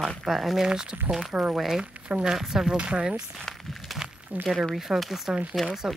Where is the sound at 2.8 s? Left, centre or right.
Right.